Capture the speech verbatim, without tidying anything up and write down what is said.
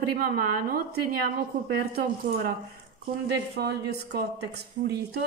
Prima mano teniamo coperto ancora con del foglio Scottex pulito.